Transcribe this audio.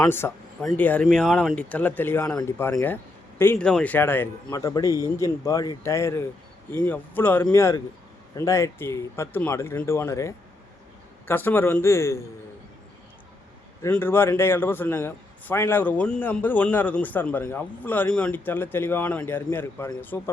Monza வண்டி அருமையான வண்டி, தெள்ள தெளிவான வண்டி பாருங்கள். பெயிண்ட் தான் கொஞ்சம் ஷேடாக இருக்குது. மற்றபடி இன்ஜின், பாடி, டயரு அவ்வளோ அருமையாக இருக்குது. 2010 மாடல், ரெண்டு ஓனரு. கஸ்டமர் வந்து 2 ரூபா, 2.25 ரூபா சொன்னாங்க. ஃபைனலாக ஒரு 1.50, 1.60 முடிச்சு தரேன் பாருங்கள். அவ்வளோ அருமையாக வண்டி, தெள்ள தெளிவான வண்டி, அருமையாக இருக்குது பாருங்கள். சூப்பர்.